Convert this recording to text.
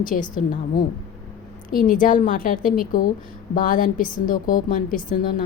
చేస్తున్నాము? ఈ నిజాలు మాట్లాడితే మీకు బాధ అనిపిస్తుందో, కోపం అనిపిస్తుందో.